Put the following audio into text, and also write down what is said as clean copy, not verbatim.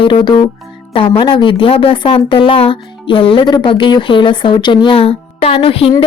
ಇರೋದು, ತಮ್ಮನ ವಿದ್ಯಾಭ್ಯಾಸ ಅಂತೆಲ್ಲ ಎಲ್ಲದರ ಬಗ್ಗೆಯೂ ಹೇಳೋ ಸೌಜನ್ಯ ತಾನು ಹಿಂದೆ.